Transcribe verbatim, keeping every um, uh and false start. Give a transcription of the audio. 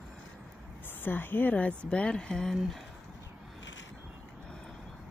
Sa Geraardsbergen.